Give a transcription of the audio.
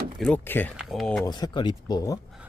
이렇게 색깔 이뻐.